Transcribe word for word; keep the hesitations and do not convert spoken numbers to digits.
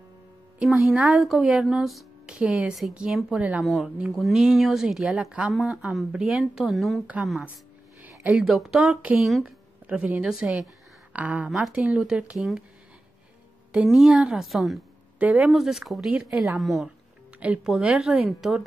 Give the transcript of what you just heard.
Imaginad gobiernos que se guíen por el amor. Ningún niño se iría a la cama hambriento nunca más. El doctor King, refiriéndose a Martin Luther King, tenía razón. Debemos descubrir el amor, el poder redentor.